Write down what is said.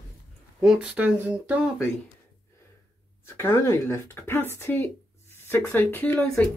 Waterstones in Derby. Scaglione lift capacity 68 kilos, 8